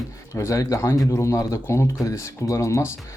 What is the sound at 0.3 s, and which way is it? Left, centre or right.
Speech, left.